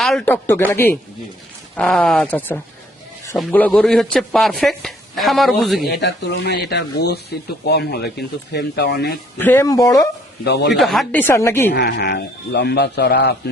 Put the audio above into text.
লাল টকটকে নাকি? জি। আচ্ছা আচ্ছা, সবগুলো গরুই হচ্ছে পারফেক্ট খামার বুঝি। এটার তুলনায় এটার গোশ একটু কম হবে, কিন্তু ফ্রেমটা অনেক ফ্রেম বড়, ডবল, একটু হাড্ডি সার নাকি? হ্যাঁ হ্যাঁ, লম্বা চড়া। আপনি।